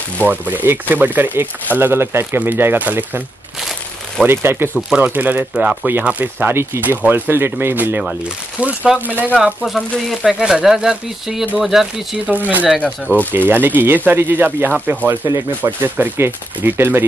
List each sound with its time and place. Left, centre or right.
0.2 s speech: right
4.3 s speech: right
9.4 s speech: centre
12.3 s speech: right
12.8 s speech: centre
13.5 s speech: right